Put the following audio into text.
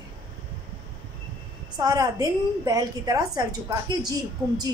सारा दिन बैल की तरह सर झुका के जी हुकुम जी।